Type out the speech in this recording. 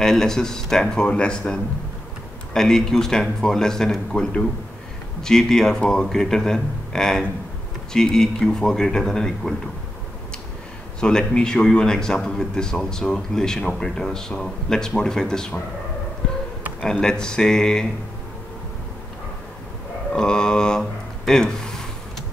LSS stand for less than, LEQ stand for less than and equal to, GTR for greater than, and GEQ for greater than and equal to. So let me show you an example with this also, relation operator. So let's modify this one, and let's say if